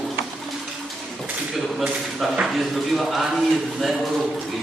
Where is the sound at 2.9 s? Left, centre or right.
Centre.